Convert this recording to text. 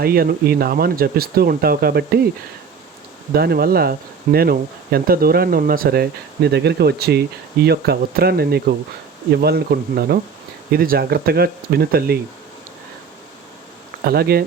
అను ఈ నామాన్ని జపిస్తూ ఉంటావు కాబట్టి దానివల్ల నేను ఎంత దూరాన్ని ఉన్నా సరే నీ దగ్గరికి వచ్చి ఈ యొక్క ఉత్తరాన్ని నీకు ఇవ్వాలనుకుంటున్నాను. ఇది జాగ్రత్తగా విను తల్లి. అలాగే.